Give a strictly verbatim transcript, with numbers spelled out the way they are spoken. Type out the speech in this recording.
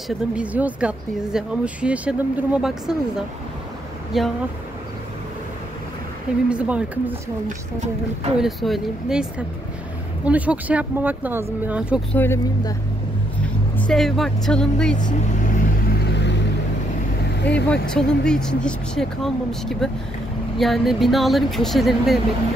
Yaşadım. Biz Yozgatlıyız ya. Ama şu yaşadığım duruma baksanıza. Ya evimizi barkımızı çalmışlar yani. Öyle söyleyeyim. Neyse. Bunu çok şey yapmamak lazım ya. Çok söylemeyeyim de. İşte ev bark çalındığı için ev bark çalındığı için hiçbir şey kalmamış gibi. Yani binaların köşelerinde yemek.